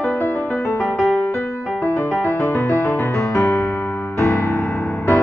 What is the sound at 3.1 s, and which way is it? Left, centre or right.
Music, left.